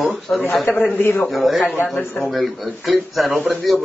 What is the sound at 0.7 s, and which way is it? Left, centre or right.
Speech, left.